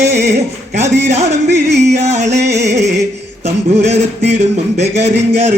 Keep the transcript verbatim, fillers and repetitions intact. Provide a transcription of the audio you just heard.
കതിരാടം വിഴിയാളെ തമ്പുരത്തിടും മുമ്പേ കരിഞ്ഞ.